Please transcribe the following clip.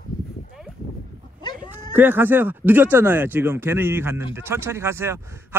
그냥 가세요. 늦었잖아요. 지금 걔는 이미 갔는데 천천히 가세요.